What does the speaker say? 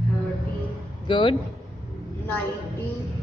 13. Good. 19.